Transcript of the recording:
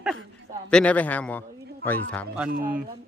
เป็นไงไปหาหมอว่าสิถาม อัน